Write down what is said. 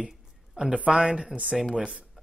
undefined, and same with